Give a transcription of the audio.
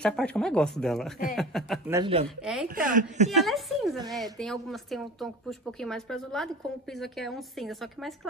Essa é a parte que eu mais gosto dela. É. Né, Juliana? É, então. E ela é cinza, né? Tem algumas que tem um tom que puxa um pouquinho mais para azulado, e como o piso aqui é um cinza, só que mais claro.